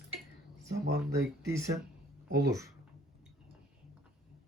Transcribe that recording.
Zamanında ektiysen olur.